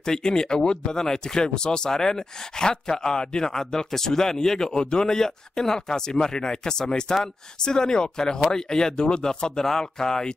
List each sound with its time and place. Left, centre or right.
0.0 s speech: centre